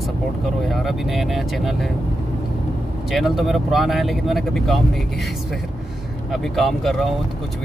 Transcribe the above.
Support करो यार। अभी नया नया चैनल है, चैनल तो मेरा पुराना है लेकिन मैंने कभी काम नहीं किया इस पर, अभी काम कर रहा हूँ तो कुछ।